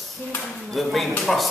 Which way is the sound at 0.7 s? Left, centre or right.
Centre.